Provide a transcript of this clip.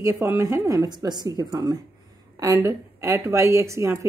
के फॉर्म में है ना, M x plus सी के फॉर्म में, and eight Y x यहाँ।